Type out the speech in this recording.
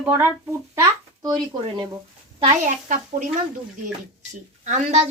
বড়ার পুরটা তৈরি করে নেব, তাই 1 কাপ পরিমাণ দুধ দিয়ে দিচ্ছি। আন্দাজ।